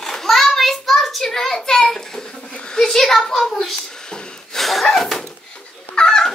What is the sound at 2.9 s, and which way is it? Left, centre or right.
Speech, centre.